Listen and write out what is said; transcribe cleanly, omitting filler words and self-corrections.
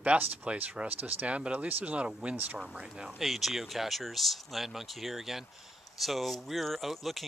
Best place for us to stand, but at least there's not a windstorm right now. Hey geocachers, Land Monkey here again. So we're out looking.